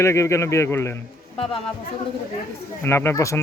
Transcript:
ছেলেকে কেন বিয়ে করলেন? বাবা মা পছন্দ করে বিয়ে দিছিল। মানে আপনার পছন্দ।